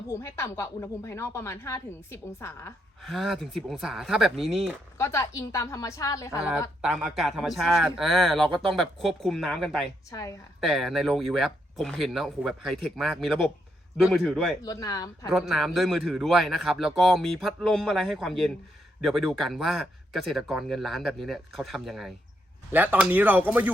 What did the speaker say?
ภูมิให้ต่ำกว่าอุณหภูมิภายนอกประมาณ 5-10 องศา 5ถึง10 องศา ถ้าแบบนี้นี่ ก็จะอิงตามธรรมชาติเลยค่ะแล้วก็ ตามอากาศธรรมชาติเราก็ต้องแบบควบคุมน้ำกันไป ใช่ค่ะ แต่ในโรง EVAP ผมเห็นนะโอ้โหแบบไฮเทคมาก มีระบบด้วยมือถือด้วย รดน้ำผ่าน รดน้ำด้วยมือถือด้วยนะครับ แล้วก็มีพัดลมอะไรให้ความเย็น เดี๋ยวไปดูกันว่าเกษตรกรเงินล้านแบบนี้เนี่ยเขาทำยังไง และตอนนี้เราก็มาอยู่